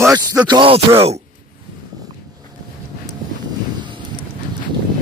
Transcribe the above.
Push the call through.